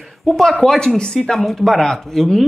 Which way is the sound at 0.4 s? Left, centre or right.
Centre.